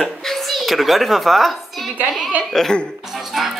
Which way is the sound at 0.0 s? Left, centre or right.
Centre.